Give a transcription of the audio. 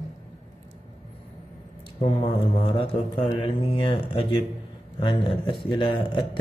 ثم المهارات والأفكار العلمية، أجب عن الأسئلة.